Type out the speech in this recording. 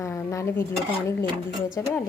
নাহলে ভিডিওটা অনেক লেন্দি হয়ে যাবে। আর।